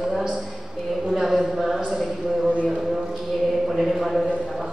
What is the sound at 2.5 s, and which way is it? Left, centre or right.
Clip-clop, right.